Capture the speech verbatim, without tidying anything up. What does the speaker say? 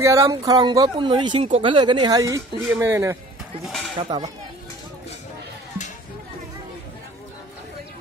ꯑꯔꯥꯝ ꯈꯧꯔꯥꯡꯕ ꯄꯨꯝꯅꯃꯛ ꯏꯁꯤꯡ ꯀꯣꯛꯍꯜꯂꯒꯅꯤ ꯍꯥꯏꯔꯤ ꯍꯧꯖꯤꯛ M L ꯑꯦꯅ ꯍꯧꯖꯤꯛ ꯃꯈꯥ ꯇꯥꯕ꯫